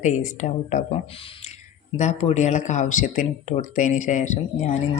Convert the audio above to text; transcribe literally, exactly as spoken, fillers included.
ടേസ്റ്റാവും കേട്ടോ. അപ്പോൾ ഇതാ പൊടികളൊക്കെ ആവശ്യത്തിന് ഇട്ട് കൊടുത്തതിന് ശേഷം ഞാൻ.